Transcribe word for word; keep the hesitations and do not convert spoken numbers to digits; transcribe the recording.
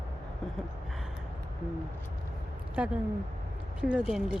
음, 다른 필로덴드론.